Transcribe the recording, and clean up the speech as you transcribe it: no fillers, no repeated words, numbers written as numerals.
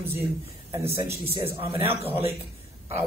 In and essentially says, I'm an alcoholic, I